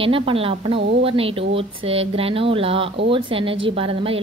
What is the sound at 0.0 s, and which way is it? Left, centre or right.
A woman's voice, right.